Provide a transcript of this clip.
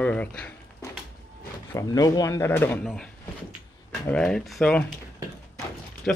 Work from no one that I don't know. All right, so just.